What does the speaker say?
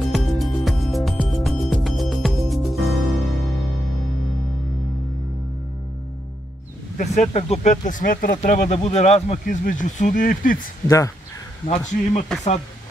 Desetak do 15 metara treba da bude razmak između sudije i ptice. Da. Znači imate sad